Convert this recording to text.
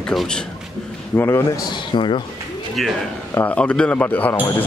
Coach, you want to go next? You want to go? Yeah. Uncle Dylan about to, hold on, wait. This